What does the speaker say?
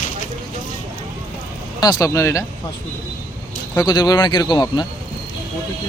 আসলো আপনার এটা? ক্ষয়ক্ষতির পরিমাণ কিরকম আপনার?